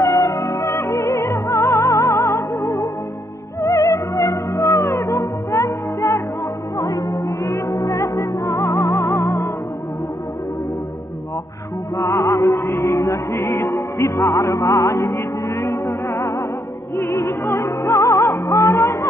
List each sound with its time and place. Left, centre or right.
0.0 s music: left
12.0 s music: left